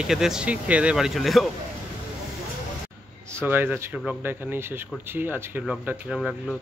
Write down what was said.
খেতে এসেছি, খেয়ে দিয়ে বাড়ি চলে যাবো। সো গাইজ, আজকের ব্লগটা এখানেই শেষ করছি। আজকের ব্লগটা কীরকম লাগলো?